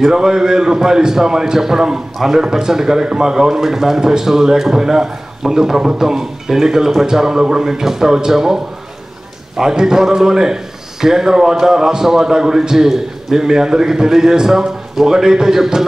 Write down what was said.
20,000 రూపాయలు ఇస్తామని చెప్పడం 100% కరెక్ట్. మా గవర్నమెంట్ మేనిఫెస్టోలో లేకపోయినా ముందు ప్రభుత్వం ఎన్నికల ప్రచారంలో కూడా మేము చెప్తా వచ్చాము. అతి త్వరలోనే కేంద్ర వాటా రాష్ట్ర వాటా గురించి మేము మీ అందరికీ తెలియజేస్తాం. ఒకటైతే చెప్తున్నా.